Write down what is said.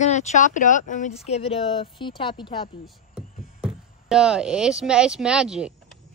We're gonna chop it up and we just give it a few tappy tappies. It's magic.